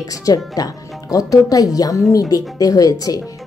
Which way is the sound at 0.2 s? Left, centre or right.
Left.